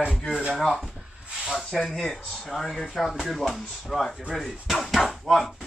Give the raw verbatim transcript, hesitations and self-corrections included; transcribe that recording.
Good, and up. Right, ten hits. I'm only going to count the good ones. Right, get ready. One.